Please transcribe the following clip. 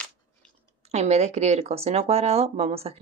En vez de escribir coseno cuadrado, vamos a escribir